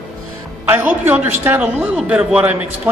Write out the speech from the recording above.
I hope you understand a little bit of what I'm explaining.